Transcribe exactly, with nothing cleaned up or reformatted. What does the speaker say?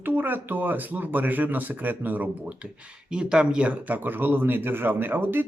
То служба режимно-секретної роботи. І там є також головний державний аудитор.